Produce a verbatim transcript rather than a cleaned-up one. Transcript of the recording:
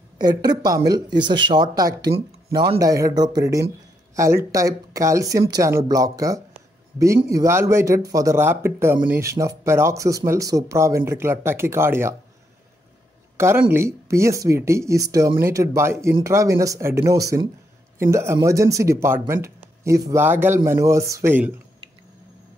Etripamil is a short-acting non-dihydropyridine L-type calcium channel blocker being evaluated for the rapid termination of paroxysmal supraventricular tachycardia. Currently, P S V T is terminated by intravenous adenosine in the emergency department if vagal maneuvers fail.